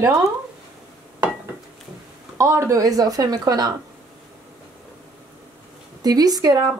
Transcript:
حالا آرد رو اضافه می‌کنم. 200 گرم.